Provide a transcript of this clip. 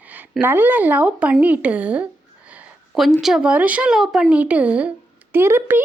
நல்லா லவ் பண்ணிட்டு கொஞ்சம் வருஷம் லவ் பண்ணிட்டு திருப்பி.